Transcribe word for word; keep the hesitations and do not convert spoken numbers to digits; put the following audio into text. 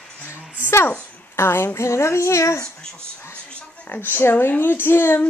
So, I am coming over here. I'm showing you Tim.